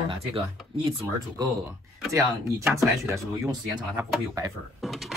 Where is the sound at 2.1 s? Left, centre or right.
Centre.